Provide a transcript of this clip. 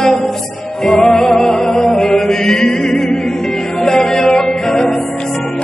Love you, love your curves.